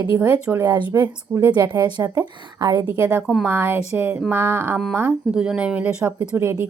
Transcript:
Ready হয়ে চলে আসবে স্কুলে জ্যাঠাইয়ের সাথে। আর এদিকে দেখো মা এসে, মা আম্মা দুজনে মিলে সব কিছু রেডি।